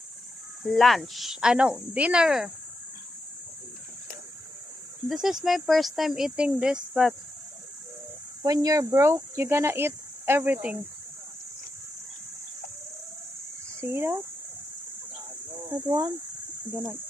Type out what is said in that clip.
Lunch. I know, dinner. This is my first time eating this, but when you're broke, you're gonna eat everything. See that? That one? I'm gonna